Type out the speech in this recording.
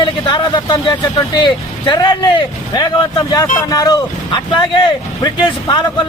దారాదత్తం చేసేటువంటి చర్యల్ని వేగవంతం చేస్తున్నారు. అట్లాగే బ్రిటిష్ పాలకుల.